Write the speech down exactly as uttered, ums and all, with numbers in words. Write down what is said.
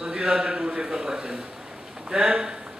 So these are the two typical questions. Then.